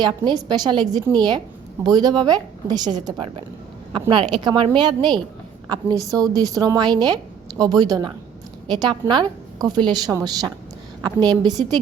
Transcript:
আপনি special exit নিয়ে বৈধভাবে দেশে যেতে পারবেন। আপনার একামার মেয়াদ নেই, আপনি সৌদি শ্রম আইনে অবৈধ না, এটা আপনার কফিলের সমস্যা। আপনি এমবিসিতে।